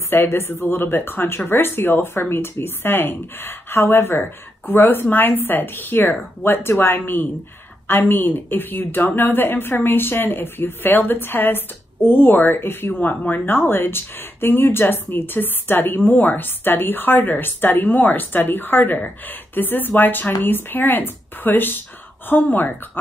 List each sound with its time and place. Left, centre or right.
0.1 s speech: left
13.0 s speech: left